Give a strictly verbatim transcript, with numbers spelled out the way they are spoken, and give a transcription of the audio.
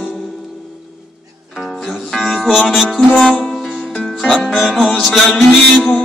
Για λίγο νεκρός, χαμένος για λίγο.